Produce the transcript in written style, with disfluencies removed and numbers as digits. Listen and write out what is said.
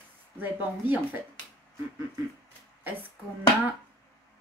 Vous n'avez pas envie en fait. Est-ce qu'on a...